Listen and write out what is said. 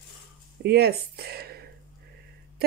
Jest.